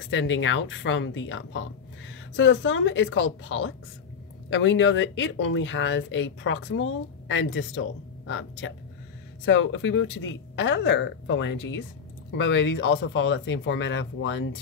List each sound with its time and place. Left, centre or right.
0.1 s speech: left